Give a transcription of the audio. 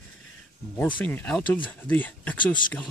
Morphing out of the exoskeleton.